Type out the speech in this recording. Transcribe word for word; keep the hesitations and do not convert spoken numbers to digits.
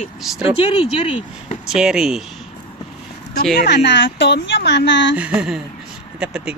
Stro- Jerry, Jerry. Cherry. Cherry. Tomnya mana? Tomnya mana? Kita petik.